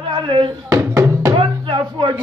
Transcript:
Lálẹ́ ó ń dà fún ọjọ́.